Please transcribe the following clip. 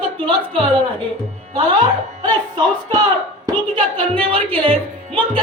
तुलाच कळलं नाही, कारण अरे संस्कार तू तुझ्या कन्येवर केलेस, मग त्या.